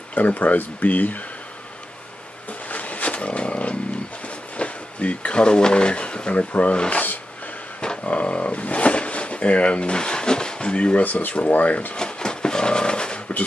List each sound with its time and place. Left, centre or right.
0.1 s speech: left
2.7 s roaring cats: left
4.6 s speech: left
6.5 s speech: left
8.0 s a sound: left
11.0 s speech: left
12.0 s a sound: left